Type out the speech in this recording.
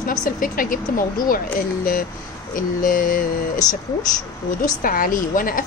نفس الفكرة، جبت موضوع الشاكوش ودوست عليه وأنا.